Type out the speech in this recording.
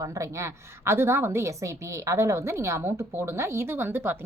பண்ணுறீங்க, அதுதான் வந்து எஸ்ஐபி. அதில் வந்து நீங்கள் அமௌண்ட்டு போடுங்க. இது வந்து பார்த்தீங்க.